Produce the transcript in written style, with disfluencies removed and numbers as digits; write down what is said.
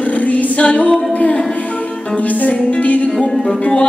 Risa loca y sentir junto.